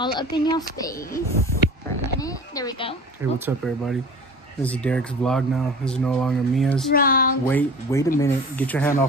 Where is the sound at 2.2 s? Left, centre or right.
Centre.